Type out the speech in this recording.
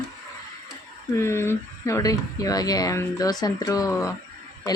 ನೋಡಿರಿ, ಇವಾಗ ದೋಸೆ ಅಂತೂ.